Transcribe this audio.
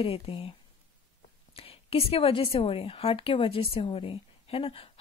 रहते हैं। किसके वजह से हो रहे हैं? हार्ट के वजह से हो रहे हैं, है ना।